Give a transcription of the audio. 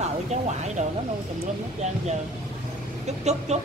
Nội cháu ngoại đồ nó nuôi tùm lum hết trơn giờ. Chút chút chút.